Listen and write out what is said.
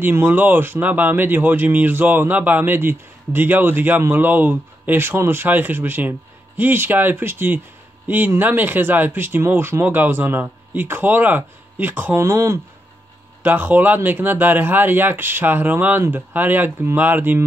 Муллош, на ба умеди Ҳоҷи Мирзо, на ба умеди дигаву дига муллову эшону шайхиш бишем. Ҳеҷ ка ай пишти и намехеза, ай пишти мову шумо гавзана. И кора, и қонун дахолат мекунад дар ҳар як шаҳрванд, ҳар як марди.